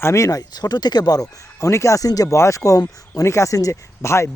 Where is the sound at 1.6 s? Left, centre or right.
Left.